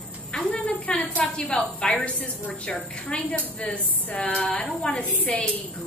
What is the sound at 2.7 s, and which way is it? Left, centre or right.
A woman's voice, left.